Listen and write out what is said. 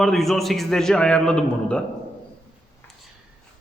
Arada 118 derece ayarladım bunu da.